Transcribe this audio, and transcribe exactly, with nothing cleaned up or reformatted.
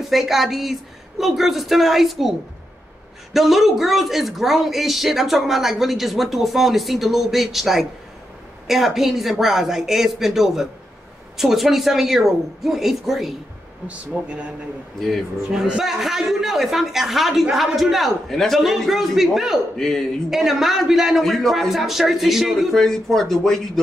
Fake I Ds. Little girls are still in high school. The little girls is grown as shit. I'm talking about like really just went through a phone and seen the little bitch like in her panties and bras, like ass bent over. To a twenty-seven year old. You in eighth grade. I'm smoking that nigga. Yeah, bro. But how you know? If I'm, how do you, how would you know? And that's the little girls be built. Yeah, you and the moms be letting them wear crop top shirts and shit. You know the crazy part, the way you.